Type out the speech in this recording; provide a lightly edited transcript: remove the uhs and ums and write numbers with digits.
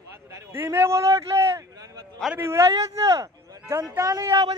ધીમે બોલો એટલે. અરે બીવડાઈએ જ ને જનતાની આ બધી.